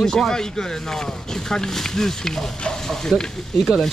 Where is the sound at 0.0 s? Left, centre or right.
Centre.